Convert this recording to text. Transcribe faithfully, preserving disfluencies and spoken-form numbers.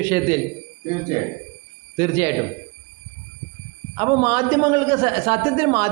വിഷയത്തിൽ? തീർച്ചയായിട്ടും. തീർച്ചയായിട്ടും. അപ്പോൾ മാധ്യമങ്ങൾക്ക് സ- സത്യത്തിൽ.